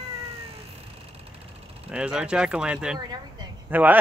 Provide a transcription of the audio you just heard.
There's our jack-o'-lantern. What?